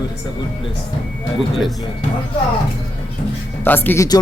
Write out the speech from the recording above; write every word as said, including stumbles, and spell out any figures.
It's a good place. Good place. আজকে কি?